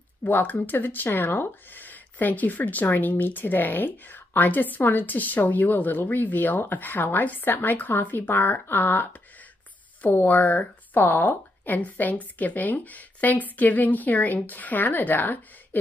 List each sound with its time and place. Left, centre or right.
0.2 s a woman's voice: left
10.0 s a woman's voice: left